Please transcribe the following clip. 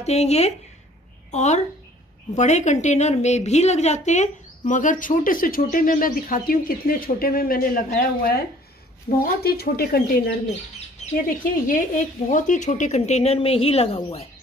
हैं ये, और बड़े कंटेनर में भी लग जाते हैं, मगर छोटे से छोटे में मैं दिखाती हूँ कितने छोटे में मैंने लगाया हुआ है, बहुत ही छोटे कंटेनर में। ये देखिए, ये एक बहुत ही छोटे कंटेनर में ही लगा हुआ है।